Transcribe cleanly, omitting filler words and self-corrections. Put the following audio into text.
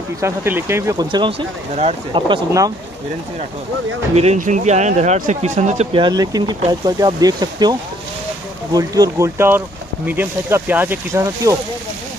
किसान साथी लेके आए कौन से गाँव से? दराड़ से। आपका शुभ नाम? वीरेंद्र सिंह राठौर। वीरेंद्र सिंह जी आए हैं दराड़ से। किसान साथी प्याज लेके, इनकी प्याज क्वालिटी आप देख सकते हो, गोल्टी और गोल्टा और मीडियम साइज का प्याज है किसान साथियों।